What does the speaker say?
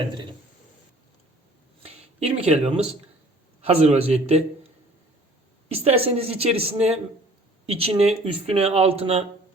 Değerlendirelim. İrmik helvamız hazır vaziyette. İsterseniz içerisine, içine, üstüne, altına.